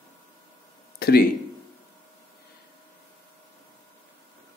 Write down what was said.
3.